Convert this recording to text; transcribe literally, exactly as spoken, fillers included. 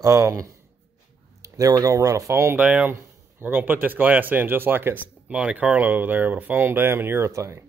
Um, then we're gonna run a foam dam. We're gonna put this glass in just like it's Monte Carlo over there with a foam dam and urethane.